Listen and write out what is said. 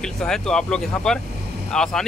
तो है, तो आप लोग यहाँ पर आसानी।